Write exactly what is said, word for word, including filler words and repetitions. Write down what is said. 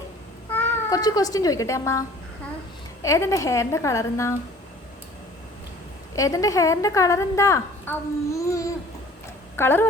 കുറച്ച് ക്വസ്റ്റ്യൻ ചോദിക്കട്ടെ അമ്മ? ഏതെന്റെ ഹെയറിന്റെ കളർ എന്നാ? ഏതെന്റെ ഹെയറിന്റെ കളർ എന്താ? കളർ?